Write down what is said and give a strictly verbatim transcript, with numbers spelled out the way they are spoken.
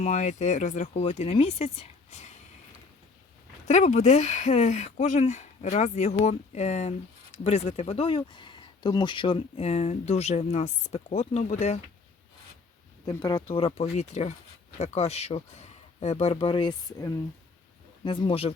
Маєте розраховувати на місяць. Треба буде кожен раз його бризгати водою, тому що дуже в нас спекотно буде. Температура повітря така, що барбарис не зможе.